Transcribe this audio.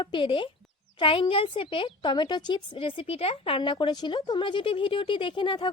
পেরে ট্রায়াঙ্গেল শেপে tomato chips রেসিপিটা রান্না করেছিল। তোমরা যদি ভিডিওটি দেখে না থাকো।